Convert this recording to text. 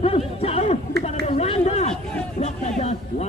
Jauh di depan ada Wanda. Blok saja.